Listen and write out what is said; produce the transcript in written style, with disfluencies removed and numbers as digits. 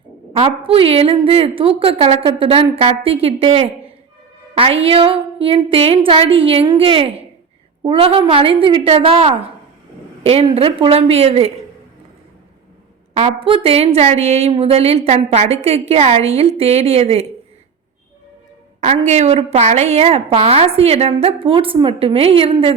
அப்பு எழுந்து தூக்க கலக்கத்துடன் கத்திக்கிட்டே, ஐயோ, என் தேன் ஜாடி எங்கே? உலகம் அழிந்து விட்டதா என்று புலம்பியது. அப்பு தேன்ஜாடியை முதலில் தன் படுக்கைக்கு அடியில் தேடியது. அங்கே ஒரு பழைய பாசி அடர்ந்த பூட்ஸ் மட்டுமே இருந்தது.